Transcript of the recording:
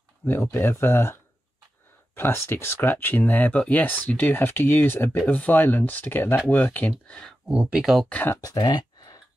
A little bit of a plastic scratch in there, but yes, you do have to use a bit of violence to get that working. Oh, big old cap there.